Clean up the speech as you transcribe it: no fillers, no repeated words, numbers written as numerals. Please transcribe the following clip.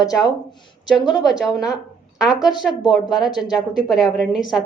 બચાવો, જંગલો બચાવના આકર્ષક બોર્ડ દ્વારા જનજાગૃતિ પર્યાવરણની સાથે.